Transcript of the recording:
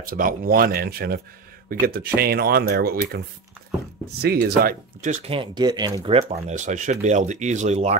It's about 1 inch, and if we get the chain on there, what we can see is I just can't get any grip on this. I should be able to easily lock.